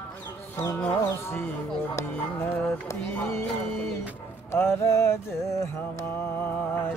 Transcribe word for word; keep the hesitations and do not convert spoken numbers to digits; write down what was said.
सुनो शिव बिनती अरज हमारी।